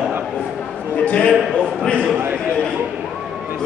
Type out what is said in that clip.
The 10 of Prisons in the league.